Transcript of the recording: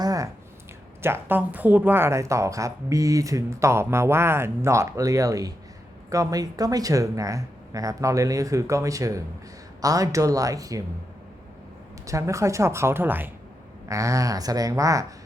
จะต้องพูดว่าอะไรต่อครับ B ถึงตอบมาว่า not really ก็ไม่เชิงนะครับ not really ก็คือก็ไม่เชิง I don't like him ฉันไม่ค่อยชอบเขาเท่าไหร่ แสดงว่า